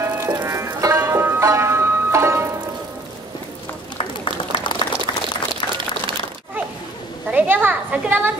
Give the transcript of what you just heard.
はい、それでは桜祭